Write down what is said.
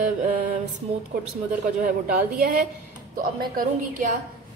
Smoother को जो है वो डाल दिया है। तो अब मैं करूँगी क्या,